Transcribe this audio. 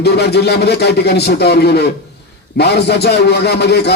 नंदुरबार जिल्ह्यामध्ये काही ठिकाणी शेतावर गेलोय, महाराष्ट्राच्या विभागामध्ये.